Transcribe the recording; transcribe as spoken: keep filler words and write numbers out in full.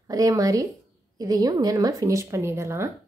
அதே மாதிரி இதையும் இங்கே நம்ம ஃபினிஷ் பண்ணிடலாம்.